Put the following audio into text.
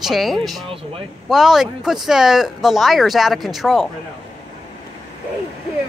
Change? Well, it puts the liars out of control. Thank you.